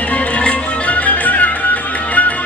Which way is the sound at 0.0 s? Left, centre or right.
Left.